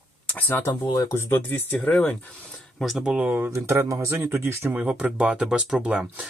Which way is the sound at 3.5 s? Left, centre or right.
Right.